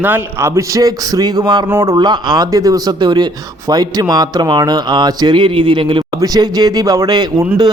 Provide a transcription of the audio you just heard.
എന്നാൽ അഭിഷേക് ശ്രീകുമാറിനോടുള്ള ആദ്യ ദിവസത്തെ ഒരു ഫൈറ്റ് മാത്രമാണ് ചെറിയ രീതിയിലെങ്കിലും അഭിഷേക് ജയദീപ് അവിടെ ഉണ്ട്.